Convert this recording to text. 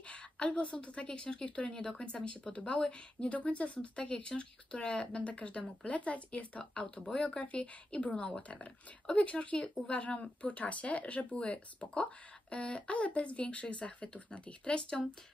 Albo są to takie książki, które nie do końca mi się podobały, nie do końca są to takie książki, które będę każdemu polecać. Jest to Autobiography i Bruno Whatever. Obie książki uważam po czasie, że były spoko, ale bez większych zachwytów nad ich treścią.